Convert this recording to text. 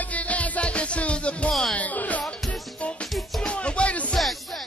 As I get to the point. Rock this funky joint. But wait a sec.